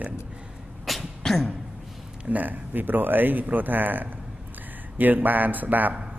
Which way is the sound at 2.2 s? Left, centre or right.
Right.